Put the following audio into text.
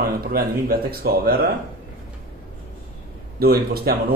Nel problema di mean vertex cover, dove impostiamo.